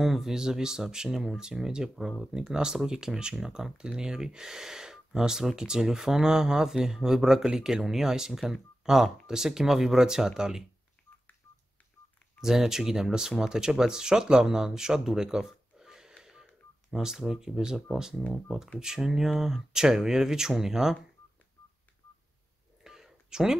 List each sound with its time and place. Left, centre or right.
0.0 s speech: centre
12.4 s speech: centre
22.8 s a sound: centre